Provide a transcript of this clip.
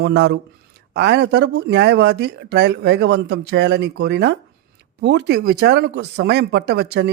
ఉన్నారు. ఆయన తరపు న్యాయవాది ట్రయల్ వేగవంతం చేయాలని కోరినా పూర్తి విచారణకు సమయం పట్టవచ్చని.